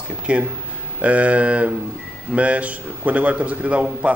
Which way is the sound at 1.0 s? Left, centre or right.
Right.